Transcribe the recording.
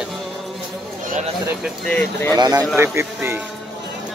Wala na 350. Wala nang 350.